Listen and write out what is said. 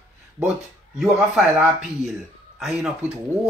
But yuh a go file a appeal and yuh nuh put